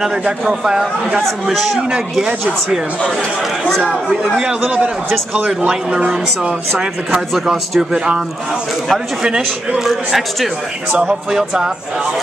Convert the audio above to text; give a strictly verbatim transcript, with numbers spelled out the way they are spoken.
Another deck profile. We got some Machina gadgets here. So we, we got a little bit of a discolored light in the room, so sorry if the cards look all stupid. Um, how did you finish? X two. So hopefully you'll top.